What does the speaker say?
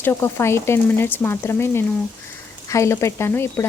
ఒక 5-10 మినిట్స్ మాత్రమే నేను హైలో పెట్టాను. ఇప్పుడు.